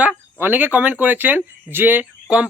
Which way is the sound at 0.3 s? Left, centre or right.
Right.